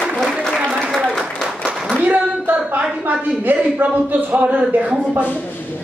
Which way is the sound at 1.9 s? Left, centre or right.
Right.